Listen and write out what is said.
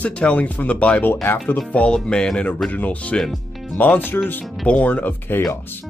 Tellings from the Bible after the fall of man and original sin. Monsters born of chaos.